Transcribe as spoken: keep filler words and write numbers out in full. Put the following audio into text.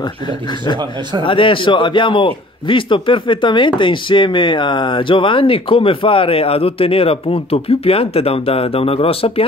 Sulla divisione. Adesso abbiamo visto perfettamente insieme a Giovanni come fare ad ottenere appunto più piante da, da, da una grossa pianta.